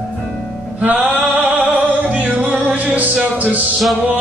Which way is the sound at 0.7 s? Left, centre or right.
Right.